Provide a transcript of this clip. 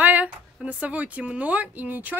В носовой темно и ничего.